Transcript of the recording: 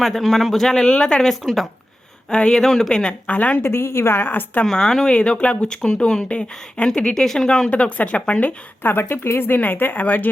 మనం భుజాలు ఎలా తడివేసుకుంటాం, ఏదో ఉండిపోయిందని. అలాంటిది ఇవి అస్తమాను ఏదో ఒకలా గుచ్చుకుంటూ ఉంటే ఎంత ఇరిటేషన్గా ఉంటుందో ఒకసారి చెప్పండి. కాబట్టి ప్లీజ్ దీన్ని అయితే అవాయిడ్.